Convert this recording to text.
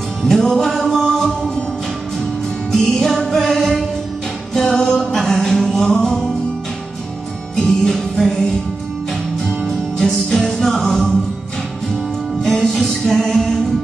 No, I won't be afraid. No, I won't be afraid. Just as long as you stand.